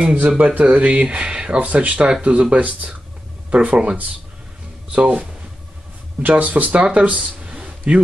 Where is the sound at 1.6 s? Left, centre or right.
Right.